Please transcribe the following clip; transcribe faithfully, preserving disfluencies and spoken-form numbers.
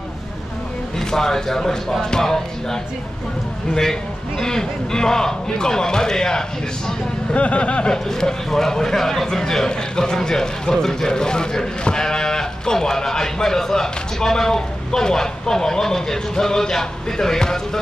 你三个食买一百，一百块钱来，两个，嗯嗯吼，毋讲完歹卖啊，气就死。无啦无啦，讲耍笑，讲耍笑，讲耍笑，讲耍笑。来来来，讲完啦，阿姨莫啰嗦啦，这寡莫讲，讲完讲完，我问者煮汤好食，你转去共煮汤。